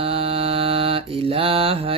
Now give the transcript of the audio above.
ইলাহা।